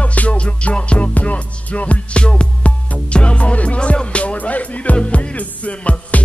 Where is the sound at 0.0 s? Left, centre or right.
Left.